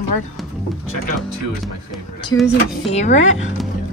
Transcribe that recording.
Check out 2 is my favorite. 2 is your favorite?